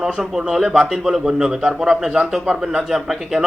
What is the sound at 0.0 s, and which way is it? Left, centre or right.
A man's voice, centre.